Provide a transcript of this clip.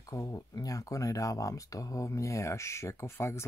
Jako nějako nedávám, z toho mě je až jako fakt.